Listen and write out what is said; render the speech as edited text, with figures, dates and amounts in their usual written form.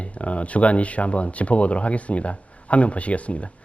주간 이슈 한번 짚어보도록 하겠습니다. 화면 보시겠습니다.